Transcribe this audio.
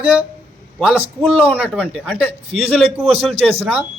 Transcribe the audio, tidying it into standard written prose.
అలాగే వాళ్ళ స్కూల్లో ఉన్నటువంటి అంటే ఫీజులు ఎక్కువ వసూలు చేసినా